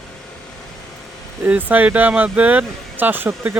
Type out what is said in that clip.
এই সাইডে আমাদের 400 থেকে